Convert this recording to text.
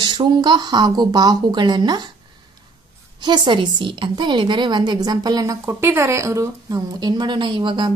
ಶೃಂಗ ಹಾಗೂ ಬಾಹುಗಳನ್ನು ಹೆಸರಿಸಿ ಅಂತ ಹೇಳಿದ್ದಾರೆ. ಒಂದು ಎಕ್ಸಾಂಪಲ್ ಅನ್ನ ಕೊಟ್ಟಿದ್ದಾರೆ ಅವರು. ನಾವು ಏನ್ ಮಾಡೋಣ ಇವಾಗ?